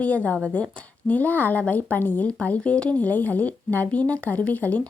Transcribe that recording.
கூறியதாவது: நில அளவை பணியில் பல்வேறு நிலைகளில் நவீன கருவிகளின்.